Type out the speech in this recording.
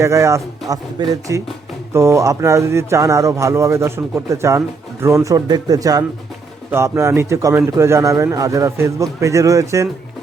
জায়গায় আসতে পেরেছি। তো আপনারা যদি চান আরও ভালোভাবে দর্শন করতে চান, ড্রোন শট দেখতে চান, তো আপনারা নিচে কমেন্ট করে জানাবেন। আর যারা ফেসবুক পেজে রয়েছেন,